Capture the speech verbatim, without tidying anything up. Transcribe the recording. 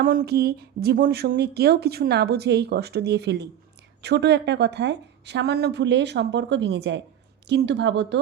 এমনকি জীবনসঙ্গীকেও কিছু না বুঝেই কষ্ট দিয়ে ফেলি। ছোট একটা কথায় সামান্য ভুলে সম্পর্ক ভেঙে যায়। কিন্তু ভাবো তো।